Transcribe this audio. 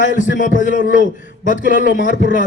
రాయలసీమ ప్రజలలో బతుకులలో మార్పు.